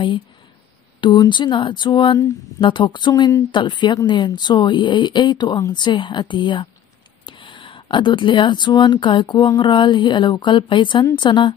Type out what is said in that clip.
Tun chinah chuan hnathawk chungin talhfiak nen chaw i ei ei tawh ang che, a ti a. A dawt lehah chuan kaikuang ral hi a lo kal pai chan chan a.